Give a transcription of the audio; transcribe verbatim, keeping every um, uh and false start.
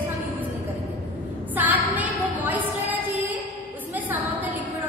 हम यूज नहीं करेंगे। साथ में वो मॉइस्ट रहना चाहिए, उसमें some of the liquid.